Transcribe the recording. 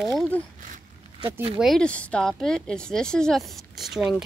But the way to stop it is this is a string.